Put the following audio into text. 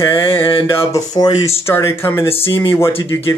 Okay, and before you started coming to see me, what did you give